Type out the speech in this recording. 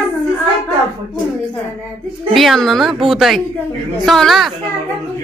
Siz hepten fakir. Bir yanına buğday. Sonra.